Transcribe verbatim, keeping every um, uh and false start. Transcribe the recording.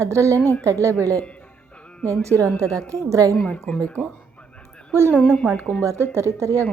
ಅದರಲ್ಲೇ ಕಡಲೆಬೇಳೆ ನೆನೆಸಿರೋ ಅಂಥದ್ದು ಹಾಕಿ ಗ್ರೈಂಡ್ ಮಾಡ್ಕೊಬೇಕು. ಫುಲ್ ನುಣ್ಣಗೆ ಮಾಡ್ಕೊಬಾರ್ದು, ತರಿ ತರಿಯಾಗಿ.